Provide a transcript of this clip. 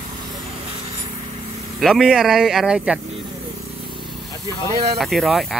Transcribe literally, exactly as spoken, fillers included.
แล้วมีอะไรอะไรจัด อาทิร้อย.